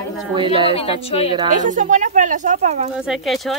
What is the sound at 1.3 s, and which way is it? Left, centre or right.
Speech, right.